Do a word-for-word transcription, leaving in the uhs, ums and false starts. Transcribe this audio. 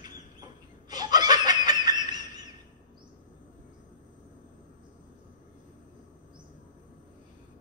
(no speech)